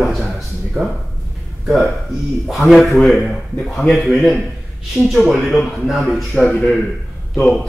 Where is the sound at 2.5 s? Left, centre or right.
Centre.